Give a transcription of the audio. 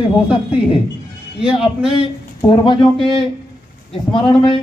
हो सकती है। ये अपने पूर्वजों के स्मरण में।